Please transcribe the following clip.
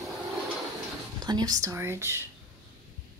Plenty of storage.